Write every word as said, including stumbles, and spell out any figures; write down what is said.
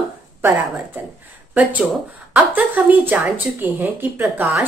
परावर्तन। बच्चों, अब तक हम ये जान चुके हैं कि प्रकाश।